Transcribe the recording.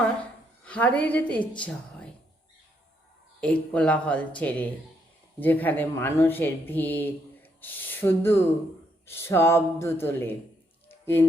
হারিয়ে যেতে ইচ্ছা হয় এই কোলাহল ছেড়ে, যেখানে মানুষের ভিড় শুধু শব্দ তোলে।